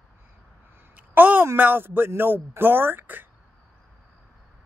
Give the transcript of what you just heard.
All mouth but no bark.